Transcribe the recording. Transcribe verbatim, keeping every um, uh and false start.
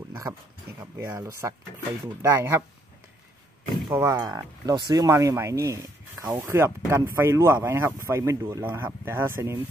นะครับนี่ครับเวลาเราซักไฟดูดได้นะครับ เพราะว่าเราซื้อมาใหม่ๆนี่เขาเคลือบกันไฟรั่วไว้นะครับ ไฟไม่ดูดเรานะครับ แต่ถ้าสนิม